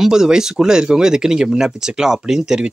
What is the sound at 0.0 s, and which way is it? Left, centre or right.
Speech, centre.